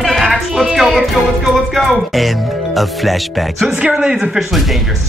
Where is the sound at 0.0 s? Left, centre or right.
Centre.